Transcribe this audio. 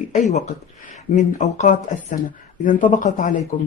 أي وقت من أوقات السنة. إذا انطبقت عليكم.